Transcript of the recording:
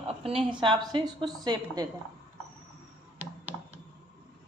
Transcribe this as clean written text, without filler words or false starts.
अपने हिसाब से इसको शेप दे दें।